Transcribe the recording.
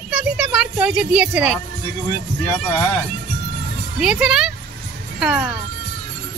দিতে পারতো, ওই যে দিয়েছে দেখ, দিয়েছে না? হ্যাঁ।